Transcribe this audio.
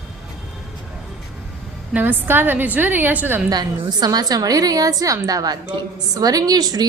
નમસ્કાર, તમે જોઈ રહ્યા છો દમદાર ન્યૂઝ. સમાચાર મળી રહ્યા છે અમદાવાદથી. સ્વર્ગીય શ્રી.